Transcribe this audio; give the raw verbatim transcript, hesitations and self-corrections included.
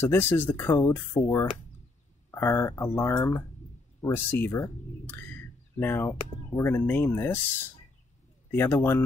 So this is the code for our alarm receiver. Now we're gonna name this. The other one.